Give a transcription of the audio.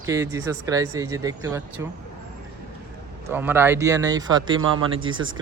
কে Jesus Christ, এই যে দেখতে পাচ্ছ। তো আমার আইডিয়া নেই ফাতিমা মানে জিসাস।